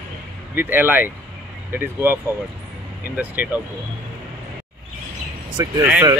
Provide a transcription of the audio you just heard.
With ally, that is Goa Forward, in the state of Goa. And